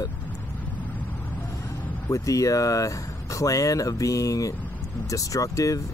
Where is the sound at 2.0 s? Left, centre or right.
Left.